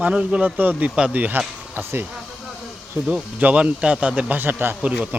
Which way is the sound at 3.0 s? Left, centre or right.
Centre.